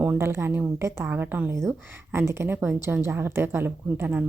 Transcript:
ఉండలు కానీ ఉంటే తాగటం లేదు. అందుకనే కొంచెం జాగ్రత్తగా కలుపుకుంటాను.